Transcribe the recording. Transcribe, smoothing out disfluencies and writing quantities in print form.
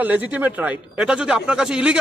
Legitimate right, এটা যদি আপনার কাছে ইলিগাল।